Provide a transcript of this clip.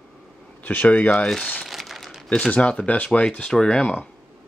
To show you guys, this is not the best way to store your ammo.